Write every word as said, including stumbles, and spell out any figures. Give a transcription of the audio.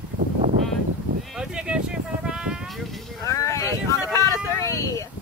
All right, on the count of three.